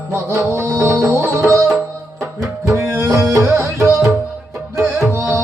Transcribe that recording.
ಮಗವೂರ ವಿಘ್ನೇಶ ದೇವಾ.